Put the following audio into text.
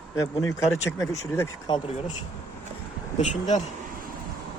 Ve bunu yukarı çekmek usulüyle kaldırıyoruz. Peşinden.